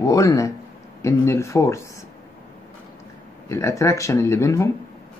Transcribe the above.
وقلنا ان ال force ال attraction اللي بينهم.